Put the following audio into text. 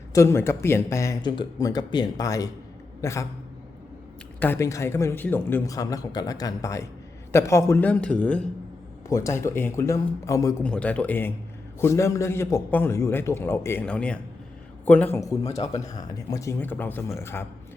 จนเหมือนกับเปลี่ยนแปลงจนเหมือนกับเปลี่ยนไป นะครับ กลายเป็นใครก็ไม่รู้ที่หลงลืมความรักของกันและกันไป แต่พอคุณเริ่มถือ หัวใจตัวเอง คุณเริ่มเอามือกุมหัวใจตัวเอง คุณเริ่มเลือกที่จะปกป้องหรืออยู่ได้ตัวของเราเองแล้วเนี่ย คนรักของคุณมักจะเอาปัญหาเนี่ยมาทิ้งไว้กับเราเสมอครับ